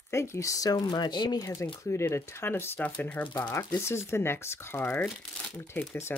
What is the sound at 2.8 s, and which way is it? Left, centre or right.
Speech, left.